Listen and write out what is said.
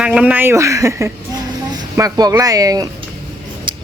มักน้ำในบ่ มักปอกไล่.